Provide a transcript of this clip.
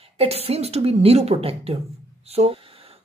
It seems to be neuroprotective. So